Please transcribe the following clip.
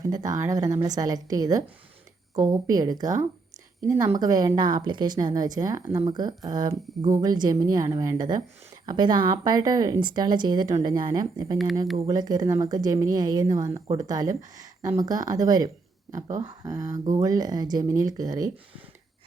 താഴെ വരെ നമ്മൾ സെലക്ട് ചെയ്ത് കോപ്പി എടുക്കുക. ഇനി നമുക്ക് വേണ്ട ആപ്ലിക്കേഷൻ എന്ന് വെച്ചാൽ നമുക്ക് ഗൂഗിൾ ജെമിനിയാണ് വേണ്ടത്. അപ്പോൾ ഇത് ആപ്പായിട്ട് ഇൻസ്റ്റാൾ ചെയ്തിട്ടുണ്ട് ഞാൻ. ഇപ്പം ഞാൻ ഗൂഗിളിൽ കയറി നമുക്ക് ജെമിനി AI എന്ന് വന്ന് കൊടുത്താലും നമുക്ക് അത് വരും. അപ്പോൾ ഗൂഗിൾ ജെമിനിയിൽ കയറി.